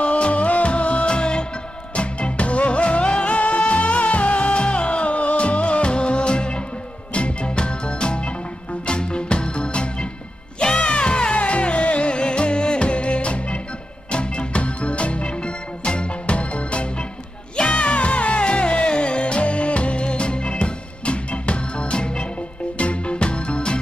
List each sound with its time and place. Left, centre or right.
0.0 s music: left